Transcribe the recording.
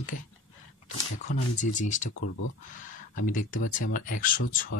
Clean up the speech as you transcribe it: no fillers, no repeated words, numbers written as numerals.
ওকে, তো এখন আমি যে জিনিসটা করব, আমি দেখতে পাচ্ছি আমার 106।